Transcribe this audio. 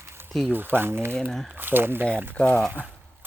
ที่อยู่ฝั่งนี้นะโดนแดดก็